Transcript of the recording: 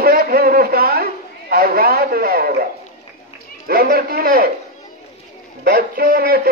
हिंदुस्तान आजाद हुआ होगा। नंबर 3 है, बच्चों में।